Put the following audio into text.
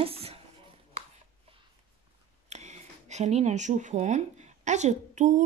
خلينا نشوف هون، أجد طول.